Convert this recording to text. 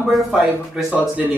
Number 5, results delivery.